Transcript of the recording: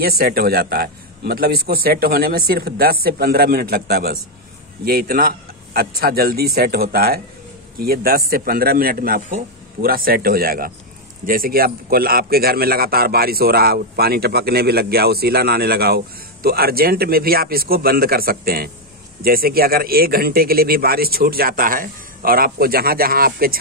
ये सेट हो जाता है। मतलब इसको सेट होने में सिर्फ 10 से 15 मिनट लगता है बस। ये इतना अच्छा जल्दी सेट होता है कि ये 10 से 15 मिनट में आपको पूरा सेट हो जाएगा। जैसे कि आपको आपके घर में लगातार बारिश हो रहा हो, पानी टपकने भी लग गया हो, सीलन आने लगा हो, तो अर्जेंट में भी आप इसको बंद कर सकते हैं। जैसे कि अगर 1 घंटे के लिए भी बारिश छूट जाता है और आपको जहां जहां आपके